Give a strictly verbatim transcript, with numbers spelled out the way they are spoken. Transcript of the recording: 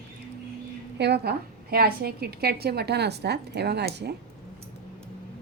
हे बघा, हे असे किटकॅटचे बटन असतात. हे बघा असे.